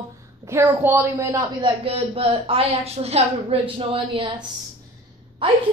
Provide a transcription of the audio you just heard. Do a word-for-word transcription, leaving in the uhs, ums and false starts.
The camera quality may not be that good, but I actually have an original N E S. I can.